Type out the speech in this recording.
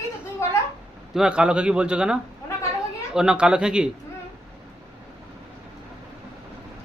তুমি বলো। তোমার কালো খেকি বলছো কেন? ওনা কালো হয়ে। ওর নাম কালো খেকি? হুম।